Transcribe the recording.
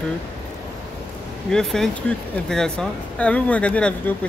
Je vais faire un truc intéressant. Avez-vous regardé la vidéo?